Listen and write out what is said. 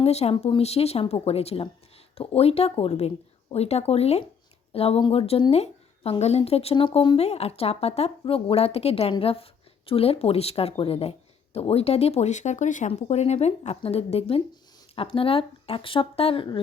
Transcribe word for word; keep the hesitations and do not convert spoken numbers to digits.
Shampoo মিশিয়ে shampoo করেছিলাম। তো ওইটা করবেন, ওইটা করলে লবঙ্গর জন্যে ফাঙ্গাল ইনফেকশনও কমবে, আর চা পাতা পুরো গোড়া থেকে ড্যান্ড্রাফ চুলের পরিষ্কার করে দেয়। তো ওইটা দিয়ে পরিষ্কার করে শ্যাম্পু করে নেবেন। আপনাদের দেখবেন আপনারা এক সপ্তাহ।